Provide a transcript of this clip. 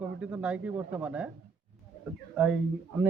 Committee তো নাই কি বর্তমানে। এই।